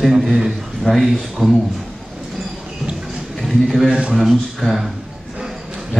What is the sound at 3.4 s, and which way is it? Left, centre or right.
A man's voice, centre.